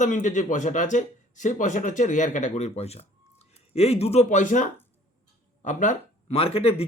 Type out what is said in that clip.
মিন্টের যে পয়সাটা আছে সেই পয়সাটা হচ্ছে রেয়ার ক্যাটাগরির পয়সা। এই দুটো পয়সা আপনার মার্কেটে।